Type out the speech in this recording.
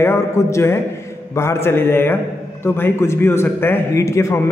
और कुछ जो है बाहर चले जाएगा। तो भाई कुछ भी हो सकता है, हीट के फॉर्म।